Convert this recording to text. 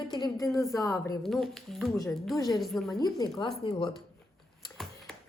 Любителів динозаврів. Ну, дуже, дуже різноманітний, класний лот.